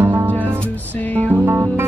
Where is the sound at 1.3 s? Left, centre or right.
Right.